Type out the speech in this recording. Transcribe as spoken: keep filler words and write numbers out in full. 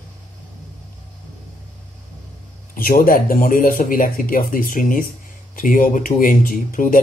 Show that the modulus of elasticity of the string is three over two M G. Prove that.